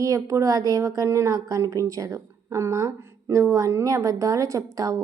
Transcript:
ఎప్పుడు ఆ దేవకన్య నాకు కనిపించదు. అమ్మా, నువ్వు అన్ని అబద్ధాలు చెప్తావు.